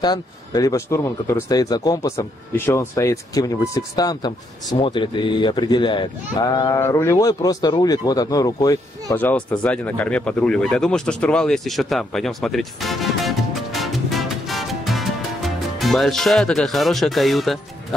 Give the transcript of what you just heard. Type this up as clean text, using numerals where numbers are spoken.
Либо штурман, который стоит за компасом, еще он стоит с каким-нибудь секстантом, смотрит и определяет. А рулевой просто рулит вот одной рукой, пожалуйста, сзади на корме подруливает. Я думаю, что штурвал есть еще там. Пойдем смотреть. Большая такая хорошая каюта.